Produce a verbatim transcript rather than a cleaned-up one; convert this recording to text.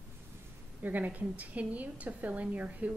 You're gonna continue to fill in your who.